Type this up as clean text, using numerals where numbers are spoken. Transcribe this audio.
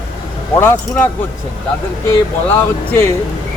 পড়াশোনা করছেন, যাদেরকে বলা হচ্ছে।